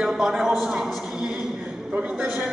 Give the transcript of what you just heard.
Pane hostinský, to víte, že